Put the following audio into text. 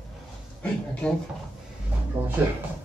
Again, from here.